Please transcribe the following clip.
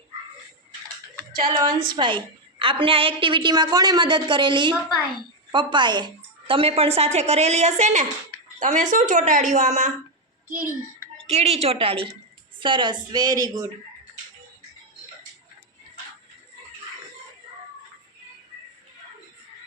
ચાલો અંશભાઈ, આપને આ એક્ટિવિટીમાં કોણે મદદ કરેલી? પપ્પાએ. પપ્પાએ. તમે પણ સાથે કરેલી હશે ને? તમે શું ચોંટાડ્યું આમાં? કીડી. કીડી ચોંટાડી. સરસ, વેરી ગુડ.